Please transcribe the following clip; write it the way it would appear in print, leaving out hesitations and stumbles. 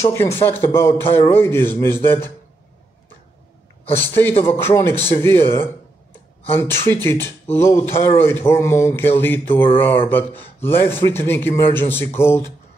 Shocking fact about thyroidism is that a state of a chronic severe untreated low thyroid hormone can lead to a rare but life-threatening emergency called